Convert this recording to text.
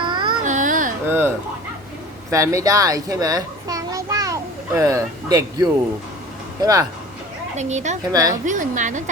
เออ เออ แฟนไม่ได้ใช่ไหม แฟนไม่ได้ เออ เด็กอยู่ ใช่ป่ะ อย่างนี้ต้อง ใช่ไหม เดี๋ยวพี่อุ่นมาต้อง